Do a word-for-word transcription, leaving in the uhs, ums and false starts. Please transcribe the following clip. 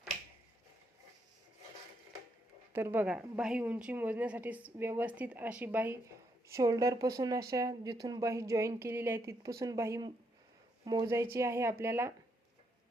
तर बघा, बाही उंची मोजण्यासाठी व्यवस्थित अशी बाही शोल्डरपासून अशा जिथून बाही जॉईन केलेली आहे तिथपासून बाही मोजायची आहे आपल्याला.